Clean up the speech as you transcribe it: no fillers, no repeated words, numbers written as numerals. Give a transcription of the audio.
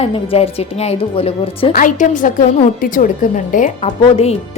എന്ന് വിചാരിച്ചിട്ട് ഞാൻ ഇതുപോലെ കുറച്ച് ഐറ്റംസ് ഒക്കെ ഒന്ന് ഒട്ടിച്ചു കൊടുക്കുന്നുണ്ട്. അപ്പോൾ ഇത്.